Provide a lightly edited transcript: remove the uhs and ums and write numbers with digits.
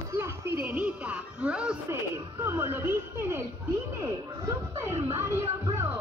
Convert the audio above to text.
La Sirenita, Frozen, como lo viste en el cine, Super Mario Bros.